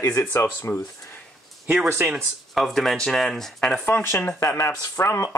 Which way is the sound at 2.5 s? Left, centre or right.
Centre.